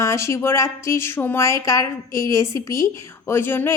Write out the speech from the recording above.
শিবরাত্রির সময়কার এই রেসিপি, ওই জন্য।